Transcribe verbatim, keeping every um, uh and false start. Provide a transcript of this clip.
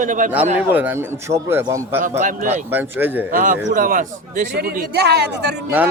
আপনি বলেন, আমি সব বাম বাম, এই যে এই যে, পুরা মাছ, দেশি পুটি। না।